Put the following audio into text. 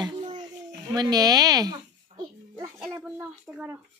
मुन्ने। ल, यसलाई पनि नमस्ते गरौँ।